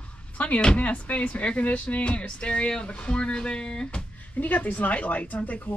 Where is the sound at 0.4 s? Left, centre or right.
Left.